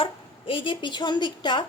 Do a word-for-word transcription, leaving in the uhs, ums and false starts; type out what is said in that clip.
এই যে পিছন দিকটা।